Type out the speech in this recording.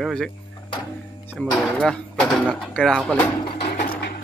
ꯍꯧꯖꯤꯛ ꯁꯦꯝꯕ ꯂꯣꯏꯔꯒ ꯄ꯭ꯔꯗꯤꯞꯅ ꯀꯩꯔꯥ ꯍꯥꯞꯀꯠꯂꯤ꯫